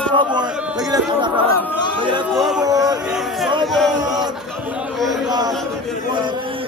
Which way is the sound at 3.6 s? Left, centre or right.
Centre.